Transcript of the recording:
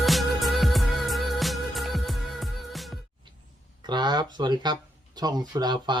ครับ สวัสดีครับ ช่องสุดาฟา